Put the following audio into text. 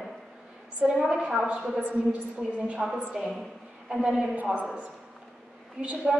Sitting on the couch with its new displeasing chocolate stain, and then Ian pauses. You should learn.